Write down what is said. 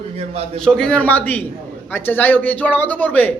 শৌখিনের মাদি। আচ্ছা যাই হোক, এই জোড়া কত পড়বে?